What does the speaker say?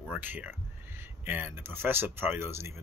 Work here. And the professor probably doesn't even